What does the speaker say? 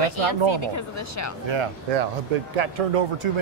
That's not normal. Because of the show. Yeah. It got turned over too many.